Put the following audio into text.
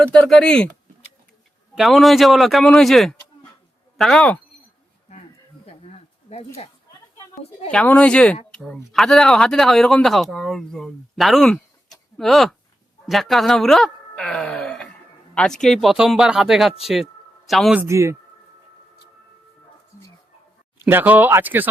তরকারি কেমন হয়েছে বলো, কেমন হয়েছে? তাকাও, কেমন হয়েছে? হাতে দেখাও, হাতে দেখাও, এরকম দেখাও। দারুণ। ও ঝাক্কাস না পুরো। আজকে এই প্রথমবার হাতে খাচ্ছে চামচ দিয়ে। দেখো আজকে।